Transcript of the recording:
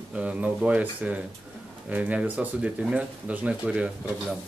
Naudojasi ne visa sudėtimi, dažnai turi problemų.